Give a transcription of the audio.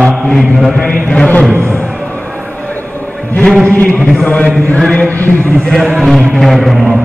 Третьем татами готовится. Девушки, весовая категория 63 килограмма.